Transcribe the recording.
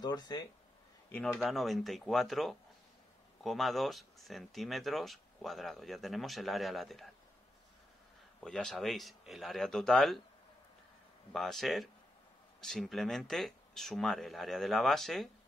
14 y nos da 94,2 centímetros cuadrados. Ya tenemos el área lateral. Pues ya sabéis, el área total va a ser simplemente sumar el área de la base.